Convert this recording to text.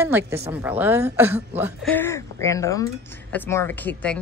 Like this umbrella, random. That's more of a Kate thing.